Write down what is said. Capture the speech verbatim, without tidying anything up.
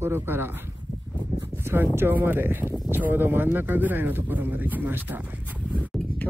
ころから山頂までちょうど真ん中ぐらいのところまで来ました。今